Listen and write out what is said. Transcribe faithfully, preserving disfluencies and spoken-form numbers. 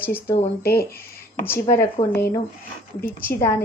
ఆలోచిస్తూ ఉంటే చివరకు నేను పిచ్చిదాని.